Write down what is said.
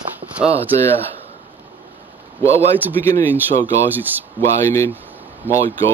Oh dear. What a way to begin an intro, guys. It's raining. My God.